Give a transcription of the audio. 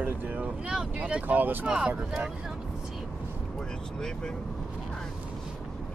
To do. I have to No, dude, I call this motherfucker back. I was on sleep. Were you sleeping? Yeah.